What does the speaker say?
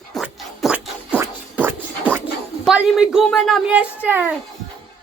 Palimy gumę na mieście!